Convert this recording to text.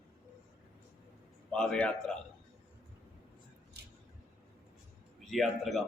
పాదయాత్ర విజయాత్రగా.